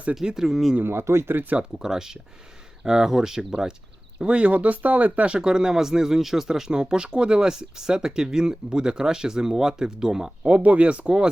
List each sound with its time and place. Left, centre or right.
0.1 s speech: centre
0.8 s speech: right
1.4 s speech: right
1.8 s speech: centre
10.4 s speech: right